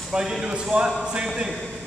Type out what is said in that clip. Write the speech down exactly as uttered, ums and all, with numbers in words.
If I get into a squat, same thing.